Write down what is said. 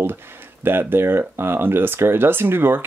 That there under the skirt. It does seem to be working.